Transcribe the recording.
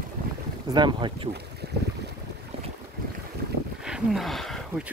Ez nem hattyú. Na, úgy.